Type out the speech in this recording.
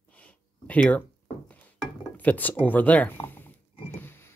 here fits over there.